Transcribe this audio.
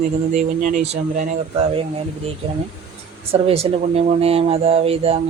നിൽക്കുന്ന ദൈവം ഞാൻ ഈശോമ്പുരാനെ കർത്താവെ, അങ്ങേ അനുഗ്രഹിക്കണമേ. സർവേശ്വരന്റെ പുണ്യപൂർണ്ണയായ മാതാവേ, ഇതാ.